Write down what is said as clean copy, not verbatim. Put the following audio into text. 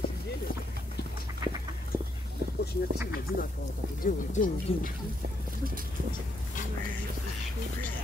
Очень активно, одинаково так вот делаю, делаю, делаю.